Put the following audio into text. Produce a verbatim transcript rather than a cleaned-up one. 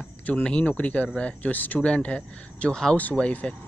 जो नहीं नौकरी कर रहा है, जो स्टूडेंट है, जो हाउस वाइफ है।